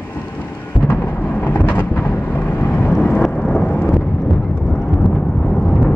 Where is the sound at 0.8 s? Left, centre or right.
Left.